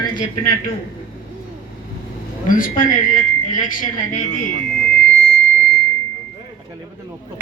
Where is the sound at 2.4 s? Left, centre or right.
Left.